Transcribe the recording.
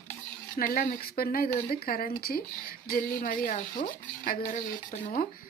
நல்லா மிக்ஸ் பண்ணால் இது வந்து கரைஞ்சி ஜெல்லி மாதிரி ஆகும். அது வரை வெயிட் பண்ணுவோம்.